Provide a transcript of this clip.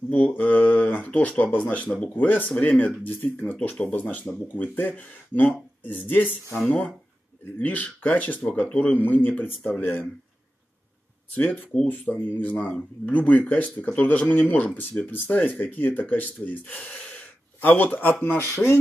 То, что обозначено буквой S, время действительно то, что обозначено буквой Т, но здесь оно лишь качество, которое мы не представляем. Цвет, вкус, там, не знаю, любые качества, которые даже мы не можем по себе представить, какие это качества есть. А вот отношения.